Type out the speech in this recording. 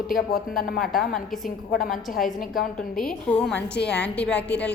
పూర్తిగా పోతుందన్నమాట. మనకి సింక్ కూడా మంచి హైజీనిక్ గా ఉంటుంది. మంచి యాంటీ బ్యాక్టీరియల్.